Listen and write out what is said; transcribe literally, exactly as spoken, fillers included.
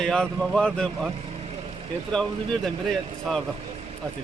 Yardıma vardığım an etrafımızı birdenbire sardı ateş.